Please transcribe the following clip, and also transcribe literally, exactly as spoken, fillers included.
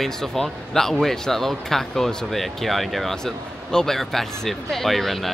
Stuff on. That witch, that little cackle and stuff that you keep on going on. It's a little bit repetitive while you're in there.